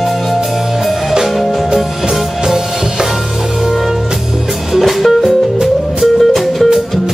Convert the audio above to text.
(no speech)